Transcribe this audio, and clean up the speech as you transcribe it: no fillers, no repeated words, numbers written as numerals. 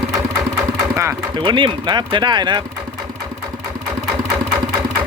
ถือว่านิ่มนะครับใช้ได้นะครับ